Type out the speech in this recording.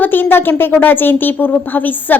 ವತಿಯಿಂದ ಕೆಂಪೇಗೌಡ ಜಯಂತಿ ಪೂರ್ವಭಾವಿ ಸಭೆ.